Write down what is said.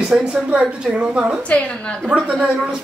Design centre ആയിട്ട് ചെയ്യണമെന്നാണ്. ചെയ്യണമെന്ന്. ഇവിടെ തന്നെ അതിനുള്ള.